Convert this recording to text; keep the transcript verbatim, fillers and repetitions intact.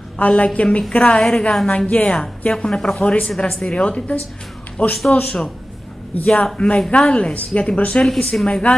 Αλλά και μικρά έργα αναγκαία και έχουν προχωρήσει δραστηριότητες. Ωστόσο, για μεγάλες, για την προσέλκυση μεγάλων